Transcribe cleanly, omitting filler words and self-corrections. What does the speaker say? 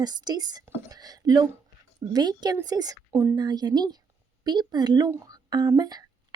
ఇండస్ట్రీస్లో vacancies ఉన్నాయని పేపర్లో ఆమె.